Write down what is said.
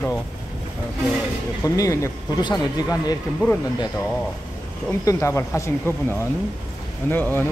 분명히 이제 부두산 어디 갔냐 이렇게 물었는데도 엉뚱 답을 하신 그분은 어느